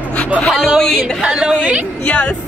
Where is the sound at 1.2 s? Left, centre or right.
Centre.